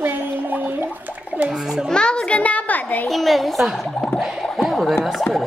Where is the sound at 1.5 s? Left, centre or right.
Centre.